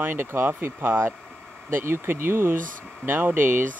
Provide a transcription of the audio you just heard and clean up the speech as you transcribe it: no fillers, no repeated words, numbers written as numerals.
Find a coffee pot that you could use nowadays.